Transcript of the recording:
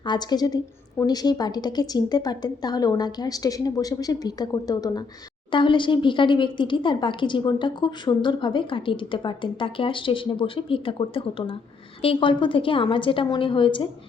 আজকে যদি উনি সেই বাটিটাকে চিনতে পারতেন, তাহলে ওনাকে আর স্টেশনে বসে বসে ভিক্ষা করতে হতো না। তাহলে সেই ভিখারি ব্যক্তিটি তার বাকি জীবনটা খুব সুন্দরভাবে কাটিয়ে দিতে পারতেন, তাকে আর স্টেশনে বসে ভিক্ষা করতে হতো না। এই গল্প থেকে আমার যেটা মনে হয়েছে,